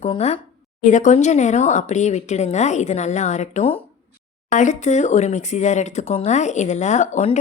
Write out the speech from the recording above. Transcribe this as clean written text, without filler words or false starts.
இதை கொஞ்ச நேரம் அப்படியே விட்டுடுங்க. இது நல்லா ஆறட்டும். அடுத்து ஒரு மிக்சி ஜார் எடுத்துக்கோங்க. இதில் 1.5